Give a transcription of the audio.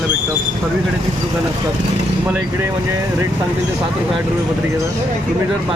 भेटतं. सर्वीकडे तीच दुकानं असतात. तुम्हाला इकडे म्हणजे रेट सांगतील ते 7 रुपये, 8 रुपये पत्रिकेचा. तुम्ही जर.